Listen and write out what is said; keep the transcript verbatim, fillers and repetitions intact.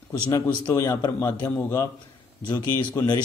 कुछ ना कुछ तो यहाँ पर माध्यम होगा जो कि इसको नरिश।